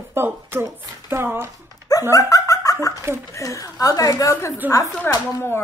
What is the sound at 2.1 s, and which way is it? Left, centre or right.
Dog, left.